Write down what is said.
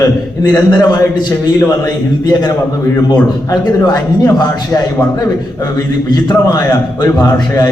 നിരന്തരമായിട്ട് ചെവിയിൽ വന്ന് ഹിന്ദി അങ്ങനെ വന്ന് വീഴുമ്പോൾ അയാൾക്കിതൊരു അന്യഭാഷയായി, വളരെ വിചിത്രമായ ഒരു ഭാഷയായി.